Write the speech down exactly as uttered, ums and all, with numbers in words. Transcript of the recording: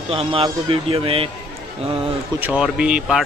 तो हम आपको वीडियो में आ, कुछ और भी पार्ट।